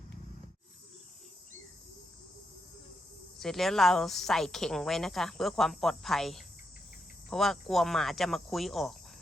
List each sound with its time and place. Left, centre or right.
3.3 s speech: centre